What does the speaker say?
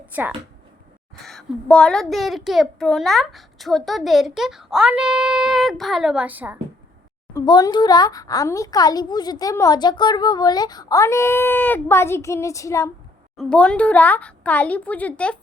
বড়দেরকে প্রণাম, ছোটদেরকে অনেক ভালোবাসা। বন্ধুরা, আমি কালী পুজোতে মজা করব বলে অনেক বাজি কিনেছিলাম। বন্ধুরা, কালী পুজোতে।